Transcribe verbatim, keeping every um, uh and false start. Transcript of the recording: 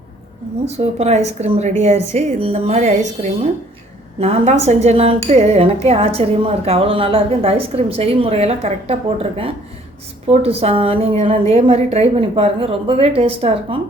சூப்பராக ice cream ready ஆயிடுச்சு. இந்த மாதிரி ஐஸ்கிரீமு நான் தான் செஞ்சேனான்ட்டு எனக்கே ஆச்சரியமாக இருக்குது, அவ்வளோ நல்லாயிருக்கு. இந்த ஐஸ்கிரீம் செய்முறையெல்லாம் கரெக்டாக போட்டிருக்கேன். போட்டு சா நீங்கள் இதே மாதிரி ட்ரை பண்ணி பாருங்கள், ரொம்பவே டேஸ்ட்டாக இருக்கும்.